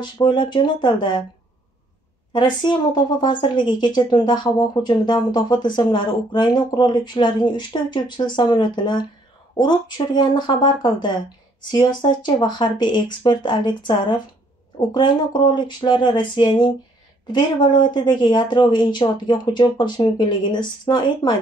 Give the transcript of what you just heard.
Bo'ylab jo'natildi. Rossiya Mudofaa vazirligi kecha tunda havo hujumidan mudofaa tizimlari Ukraina qurolli kuchlarining 3 ta uchuvchisiz samolyotini urib tushirganini xabar qildi. Siyosatchi va harbiy ekspert Oleg Tsarev Ukraina qurolli kuchlari Rossiyaning Tver viloyatidagi yadroviy inshootiga hujum qilishi mumkinligini istisno etmaydi.